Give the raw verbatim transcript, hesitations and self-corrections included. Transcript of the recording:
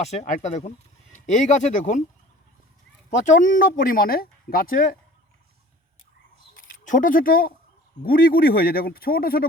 পাশে আরেকটা দেখুন, এই গাছে দেখুন প্রচণ্ড পরিমাণে গাছে ছোট ছোট গুড়ি গুড়ি হয়ে যায়। দেখুন ছোট ছোট।